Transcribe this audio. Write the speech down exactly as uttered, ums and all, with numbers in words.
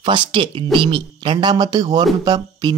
First ഡിമി, രണ്ടാമത് ഹോർമിപാം, പിന്നെ.